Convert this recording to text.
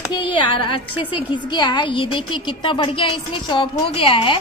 देखिए ये अच्छे से घिस गया है। ये देखिए कितना बढ़िया इसमें चॉप हो गया है।